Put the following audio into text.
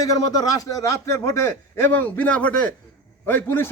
লীগের মতো রাষ্ট্রের ভোটে এবং বিনা ভোটে ওই পুলিশ।